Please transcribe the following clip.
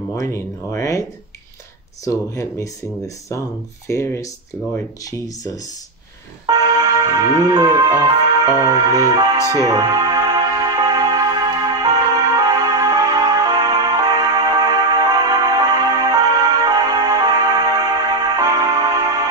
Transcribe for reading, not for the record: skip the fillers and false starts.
Morning, all right? So help me sing this song, Fairest Lord Jesus, ruler of all nature.